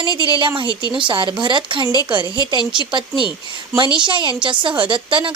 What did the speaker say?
दिलेल्या माहितीनुसार भरत खांडेकर हे त्यांची पत्नी मनीषा यांच्यासह दत्तनगर.